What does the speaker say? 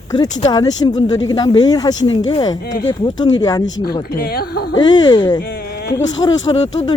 그렇지도 않으신 분들이 그냥 매일 하시는 게 그게 보통 일이 아니신 것 같아요. 그래요? 예. 예. 그리고 서로 서로 두들.